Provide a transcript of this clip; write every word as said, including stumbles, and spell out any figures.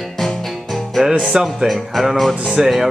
That is something. I don't know what to say.